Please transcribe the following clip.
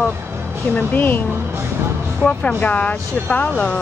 Human being who are from God should follow.